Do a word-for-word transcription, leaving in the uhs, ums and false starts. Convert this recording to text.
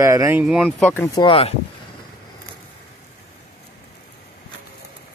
That ain't one fucking fly.